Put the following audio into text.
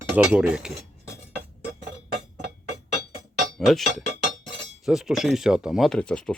Зазор який. Бачите? Це 160, матриця 140.